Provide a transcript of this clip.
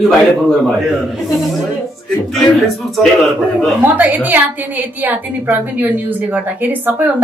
भाइले फोन गरेर मलाई। म त यति आत्तिएँ नि, यति आत्तिएँ नि प्रवीण, यो न्युजले गर्दाखेरि सबैभन्दा।